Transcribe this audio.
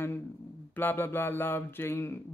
Blah, blah, blah, love, Jane.